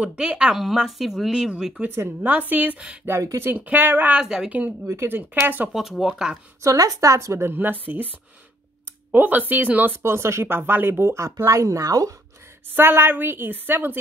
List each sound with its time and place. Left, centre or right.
0.0 s speech: centre
0.6 s speech: centre
1.9 s speech: right
2.3 s speech: right
4.2 s speech: centre
4.5 s speech: right
4.8 s speech: right
5.7 s speech: centre
6.6 s speech: right
9.1 s speech: right
10.0 s speech: right
12.7 s speech: right